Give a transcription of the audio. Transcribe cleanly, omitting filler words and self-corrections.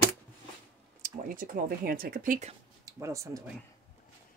I want you to come over here and take a peek what else I'm doing.